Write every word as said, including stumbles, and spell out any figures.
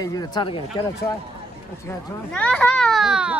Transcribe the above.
You try again. Can I try? Can I try? No.